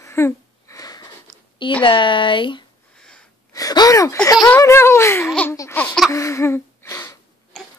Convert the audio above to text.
Eli. Oh no! Oh no!